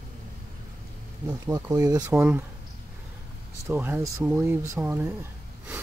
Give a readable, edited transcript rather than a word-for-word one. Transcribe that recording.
Luckily this one still has some leaves on it.